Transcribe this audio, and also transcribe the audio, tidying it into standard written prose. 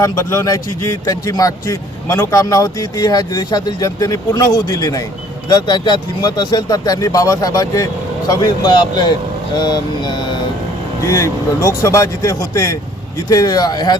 बदलवण्याची जी त्यांची मागची मनोकामना होती, ती ह्या देशातील जनतेने पूर्ण होऊ दिली नाही. जर त्यांच्यात हिंमत असेल तर त्यांनी बाबासाहेबांचे आपले जी लोकसभा जिथे होते, जिथे ह्या.